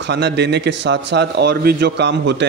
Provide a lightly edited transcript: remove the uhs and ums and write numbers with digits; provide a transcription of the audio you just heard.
खाना देने के साथ साथ और भी जो काम होते।